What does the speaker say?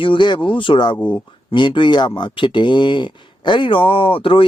ယူခဲ့ဘူးဆိုတာကိုမြင်တွေ့ရမှာဖြစ်တယ်။အဲ့ဒီတော့သူတို့